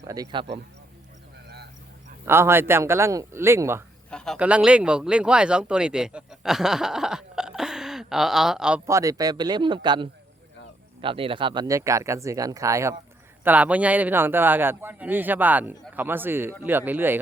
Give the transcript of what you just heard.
สวัสดีครับผม เอาหอยแต้มกำลังเล่งบ่ กำลังเล่งบ่เล่งควายสองตัวนี่ติ เอาพ่อได้ไปเล่มน้ำกัน ครับนี่แหละครับบรรยากาศการซื้อการขายครับ ตลาดบ่ใหญ่เลยพี่น้องแต่ว่าก็มีชาวบ้านเขามาซื้อเลือกเรื่อยๆ